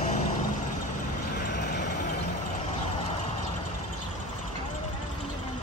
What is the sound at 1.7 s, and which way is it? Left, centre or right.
Vehicle, left.